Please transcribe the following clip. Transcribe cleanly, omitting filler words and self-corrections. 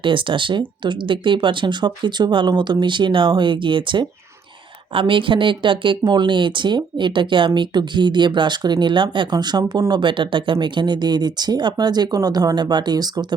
Test আসে। তো দেখতেই পাচ্ছেন সব কিছু ভালো মতো মিশিয়ে নেওয়া হয়ে গিয়েছে। আমি এখানে একটা কেক মোল্ড নিয়েছি, এটাকে আমি একটু ঘি দিয়ে ব্রাশ করে নিলাম। এখন সম্পূর্ণ ব্যাটারটাকে আমি এখানে দিয়ে দিচ্ছি। আপনারা যে কোনো ধরনের বাটি ইউজ করতে